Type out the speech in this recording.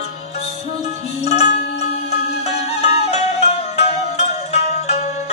সখী।